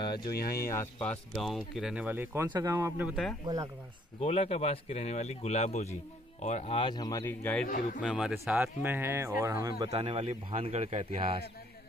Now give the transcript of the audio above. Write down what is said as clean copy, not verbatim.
जो यहाँ ही आसपास गांव की रहने वाली है। कौन सा गांव आपने बताया? गोला का बास। गोला का बास की रहने वाली गुलाबो जी, और आज हमारी गाइड के रूप में हमारे साथ में है और हमें बताने वाली भानगढ़ का इतिहास।